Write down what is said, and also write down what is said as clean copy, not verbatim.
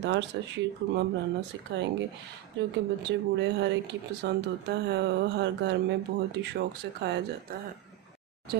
सा शीर खुरमा बनाना सिखाएंगे, जो कि बच्चे बूढ़े हर एक की पसंद होता है और हर घर में बहुत ही शौक़ से खाया जाता है।